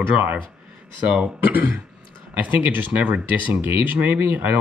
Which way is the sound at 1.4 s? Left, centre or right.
Right.